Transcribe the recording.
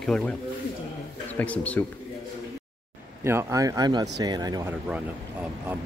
Killer whale. Let's make some soup. You know, I'm not saying I know how to run a